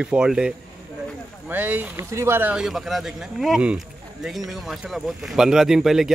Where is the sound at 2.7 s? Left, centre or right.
Centre.